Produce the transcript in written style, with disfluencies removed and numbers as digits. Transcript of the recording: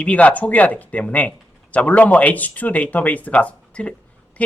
DB가 초기화됐기 때문에. 자, 물론 뭐 H2 데이터베이스가.